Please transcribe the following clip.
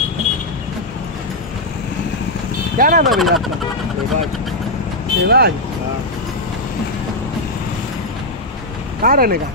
क्या नाम है भैया आपका? सेवाज। सेवाज। हाँ। कहाँ रहने का?